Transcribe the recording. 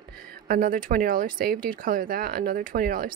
Another $20 saved, you'd color that. Another $20.